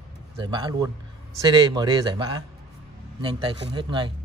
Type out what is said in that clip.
Giải mã luôn. CD MD giải mã. Nhanh tay không hết ngay.